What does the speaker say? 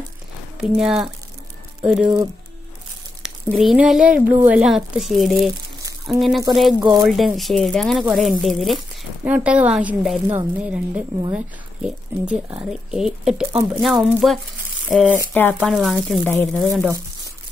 പിന്നെ ഒരു ഗ്രീനും അല്ല ബ്ലൂ അല്ല അങ്ങനത്തെ ഷെയ്ഡ്, അങ്ങനെ കുറേ ഗോൾഡൻ ഷെയ്ഡ്, അങ്ങനെ കുറേ ഉണ്ട് ഇതിൽ. ഞാൻ ഒട്ടൊക്കെ വാങ്ങിച്ചിട്ടുണ്ടായിരുന്നു. 1 2 3 4 5 6 7 8 9. ഞാൻ 9 ടാപ്പാണ് വാങ്ങിച്ചിട്ടുണ്ടായിരുന്നത് കണ്ടോ.